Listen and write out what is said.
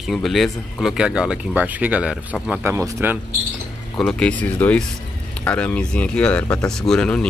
Beleza? Coloquei a gaiola aqui embaixo aqui, galera, só pra estar mostrando. Coloquei esses dois aramezinhos aqui, galera, pra tá segurando o ninho.